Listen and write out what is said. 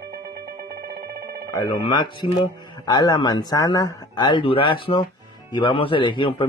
A lo máximo, a la manzana, al durazno, y vamos a elegir un